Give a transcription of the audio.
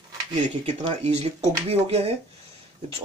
ये देखिए कितना ईजिली कुक भी हो गया है। इट्स